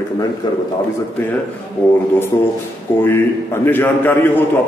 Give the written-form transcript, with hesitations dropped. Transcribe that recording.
Comment कर बता भी सकते हैं। और दोस्तों कोई अन्य जानकारी हो तो आप।